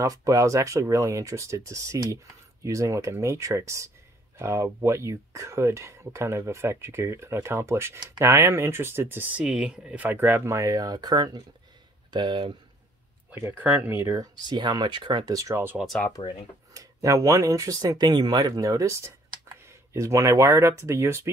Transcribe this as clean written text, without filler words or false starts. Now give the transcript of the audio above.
But I was actually really interested to see, using like a matrix, what kind of effect you could accomplish. Now I am interested to see if I grab my a current meter, see how much current this draws while it's operating. Now one interesting thing you might have noticed is when I wired up to the USB